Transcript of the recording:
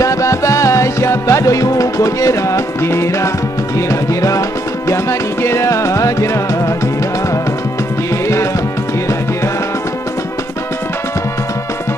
Babasha bado yuko jera, jera, jera, jera, jamani jera, jera, jera, jera, jera, jera.